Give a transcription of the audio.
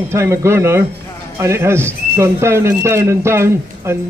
Time ago now, and it has gone down and down and down, and